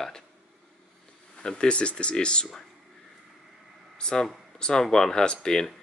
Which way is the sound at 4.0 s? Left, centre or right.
Centre.